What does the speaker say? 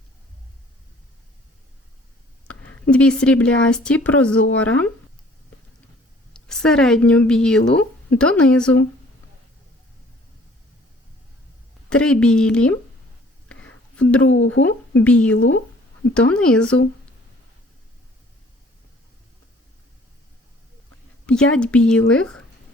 Дві сріблясті прозора, в середню білу донизу. Три білі, в другу білу донизу. 5 білих.